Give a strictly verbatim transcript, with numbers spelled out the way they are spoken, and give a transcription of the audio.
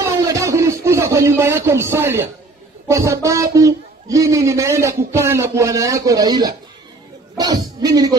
Unataka kunifukuza kwa nyumba yako Musalia, kwa sababu mimi nimeenda kukaa na bwana yako Raila, basi mimi niko.